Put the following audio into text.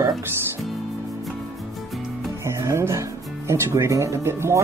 Works. And integrating it a bit more.